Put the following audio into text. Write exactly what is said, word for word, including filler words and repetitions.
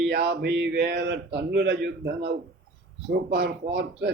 యాభై వేల టన్నుల యుద్ధ నౌక సూపర్ ఫోర్ట్రెస్.